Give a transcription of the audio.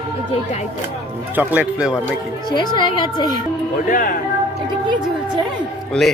এই যে এইটা, এইটা। চকলেট ফ্লেভার নাকি? শেষ হয়ে গেছে। ওটা। এটা কি ঝুলছে?